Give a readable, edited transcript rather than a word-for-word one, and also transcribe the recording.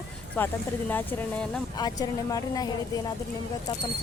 ಸ್ವಾತಂತ್ರ್ಯ ದಿನಾಚರಣೆಯನ್ನು ಆಚರಣೆ ಮಾಡಿರಿ. ನಾ ಹೇಳಿದ್ದು ಏನಾದರೂ ನಿಮ್ಗೆ ತಪ್ಪು.